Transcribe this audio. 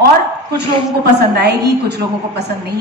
और कुछ लोगों को पसंद आएगी, कुछ लोगों को पसंद नहीं।